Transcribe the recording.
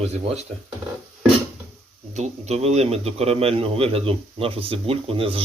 Друзі, бачите? Довели ми до карамельного вигляду нашу цибульку, не.